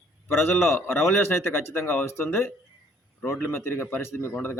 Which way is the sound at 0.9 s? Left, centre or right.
Left.